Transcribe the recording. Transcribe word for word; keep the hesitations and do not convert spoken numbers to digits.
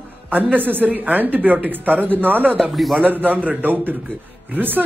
Unnecessary antibiotics தரதுனால அது அப்படி வளருதான்ற doubt இருக்கு. ரிசர்ச்.